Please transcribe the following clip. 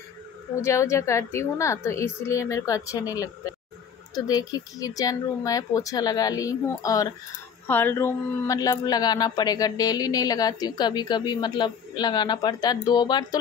पूजा वूजा करती हूँ ना, तो इसलिए मेरे को अच्छा नहीं लगता। तो देखिए किचन रूम में पोछा लगा ली हूँ और हॉल रूम मतलब लगाना पड़ेगा, डेली नहीं लगाती हूँ, कभी कभी मतलब लगाना पड़ता है, 2 बार तो।